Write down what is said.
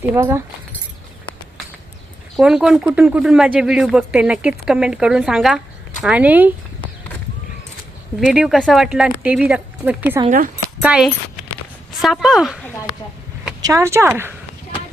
ते बघा, कोण कोण कुठून कुठून माझे व्हिडिओ बघते नक्कीच कमेंट करून सांगा आणि व्हिडिओ कसा वाटला ते बी नक्की सांगा. काय आहे? साप चार चार.